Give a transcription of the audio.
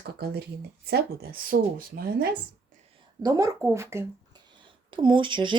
Калорійний. Це буде соус майонез до морковки, тому що